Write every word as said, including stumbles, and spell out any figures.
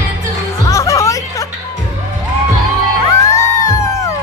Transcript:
Oh my God.